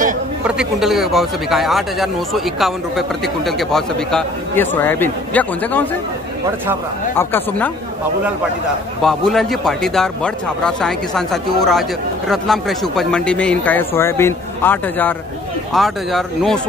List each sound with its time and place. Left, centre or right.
0.5 s speech: centre
7.2 s speech: centre
9.0 s speech: centre